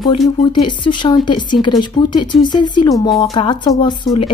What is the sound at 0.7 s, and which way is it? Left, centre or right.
A woman's voice, centre.